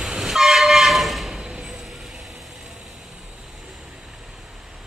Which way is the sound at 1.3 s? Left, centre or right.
Centre.